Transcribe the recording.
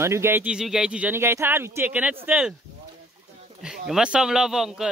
When you get easy, we get easy. When you get hard, we taking it still. Give us some love, uncle.